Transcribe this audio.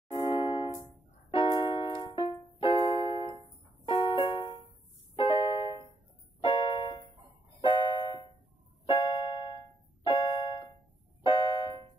(no speech)